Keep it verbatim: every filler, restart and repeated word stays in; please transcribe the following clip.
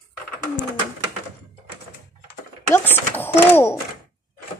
Hmm. Looks cool.